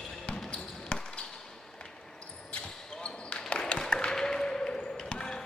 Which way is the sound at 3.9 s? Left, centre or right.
Centre.